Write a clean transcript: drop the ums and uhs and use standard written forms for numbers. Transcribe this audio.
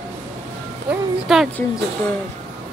Where is that gingerbread?